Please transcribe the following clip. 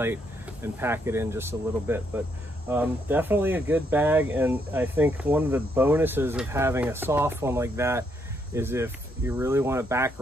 And pack it in just a little bit. But definitely a good bag, and I think one of the bonuses of having a soft one like that is if you really want to back